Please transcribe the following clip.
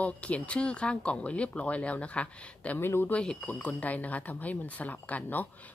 เขียนชื่อข้างกล่องไว้เรียบร้อยแล้วนะคะ แต่ไม่รู้ด้วยเหตุผลกลใดนะคะทำให้มันสลับกันเนาะ